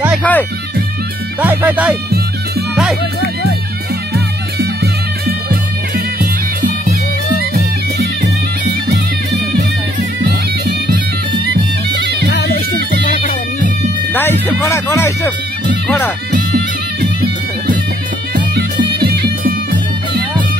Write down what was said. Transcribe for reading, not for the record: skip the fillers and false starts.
दाइ खै, दाइ खै, दाइ दाइ। दाइ स्टेप कडा कडा स्टेप कडा।